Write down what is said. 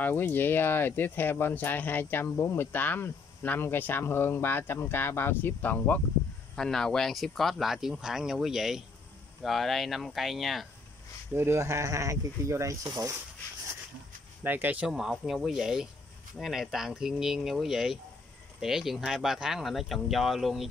Rồi quý vị ơi, tiếp theo bonsai 248, 5 cây sam hương, 300k bao ship toàn quốc. Anh nào quen ship code lại chuyển khoản nha quý vị. Rồi đây 5 cây nha. Đưa hai hai cây kia vô đây sư phụ. Đây cây số 1 nha quý vị. Cái này tàn thiên nhiên nha quý vị. Tỉa chừng 2-3 tháng là nó tròn do luôn.